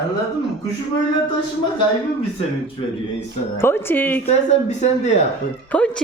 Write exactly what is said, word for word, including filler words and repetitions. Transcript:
Anladın mı? Kuşu böyle taşımak ayrı bir sevinç veriyor insana. Ponçik. İstersen bir sen de yap. Ponçik.